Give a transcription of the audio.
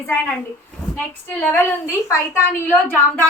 Design అండి, next level ఉంది. పైతానీలో జామ్దాని.